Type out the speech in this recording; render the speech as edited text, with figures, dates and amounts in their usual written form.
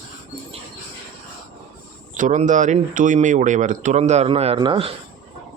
துறந்தாரின் தூய்மை உடையவர். துறந்தார்னா யாருன்னா?